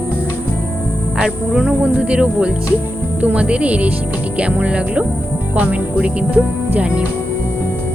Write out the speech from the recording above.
আর পুরনো বন্ধুদেরও বলছি, তোমাদের এই রেসিপিটি কেমন লাগলো কমেন্ট করে কিন্তু জানিও।